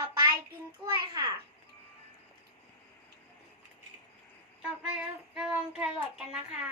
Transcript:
ต่อไปกินกล้วยค่ะ ต่อไปเราจะลองแครอทกันนะคะ